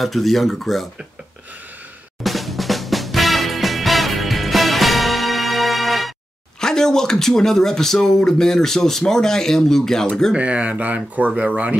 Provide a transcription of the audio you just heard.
After the younger crowd. Hi there, welcome to another episode of Man Are So Smart. I am Lou Gallagher. And I'm Corvette Ronnie.